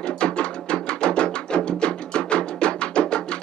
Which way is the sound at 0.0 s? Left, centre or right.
Centre.